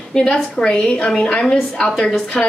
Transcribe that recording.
That's great. I mean, I'm just out there just kind